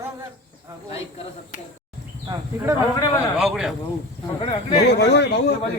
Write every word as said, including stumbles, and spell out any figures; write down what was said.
Like करा, subscribe. भाऊ भाऊ भाऊ.